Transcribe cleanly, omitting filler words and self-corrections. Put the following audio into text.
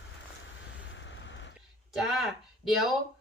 จ้า เดี๋ยว